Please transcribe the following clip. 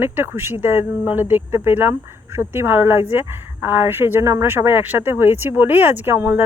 অনেকটা খুশি মানে দেখতে পেলাম, সত্যি ভালো লাগছে। আর সেই জন্য আমরা সবাই একসাথে হয়েছি বলেই আজকে অমলদার।